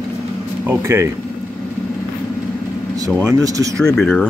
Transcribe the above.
Okay, so on this distributor,